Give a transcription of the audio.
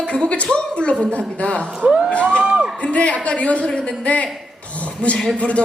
그 곡을 처음 불러본답니다. 근데 아까 리허설을 했는데 너무 잘 부르더라고요.